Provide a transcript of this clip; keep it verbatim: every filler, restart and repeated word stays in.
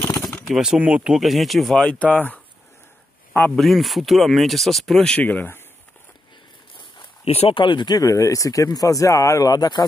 Que vai ser o motor que a gente vai tá abrindo futuramente essas pranchas aí, galera. E só o calibre aqui, galera. Esse aqui é pra fazer a área lá da casa.